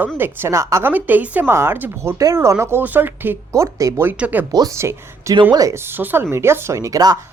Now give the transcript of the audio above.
দেখছে না। আগামী 23শে মার্চ ভোটের রণকৌশল ঠিক করতে বৈঠকে বসছে তৃণমূলের সোশ্যাল মিডিয়ার সৈনিকেরা।